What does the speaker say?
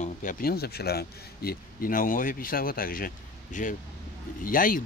Ja pieniądze przelałem. I na umowie pisało tak, że ja ich.